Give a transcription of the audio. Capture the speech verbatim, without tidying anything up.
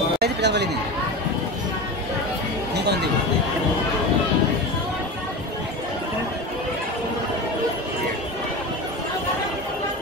पचास वाली नहीं नहीं कौन दी?